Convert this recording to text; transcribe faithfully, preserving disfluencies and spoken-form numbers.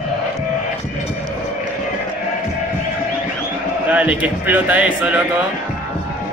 Dale, que explota eso, loco.